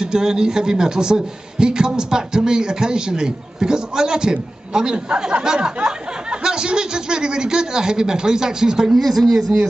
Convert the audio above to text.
Do any heavy metal, so he comes back to me occasionally because I let him. I mean, no, actually, Richard's really, really good at heavy metal. He's actually spent years and years and years.